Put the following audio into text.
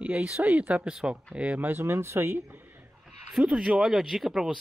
E é isso aí, tá, pessoal? É mais ou menos isso aí. Filtro de óleo, a dica pra vocês.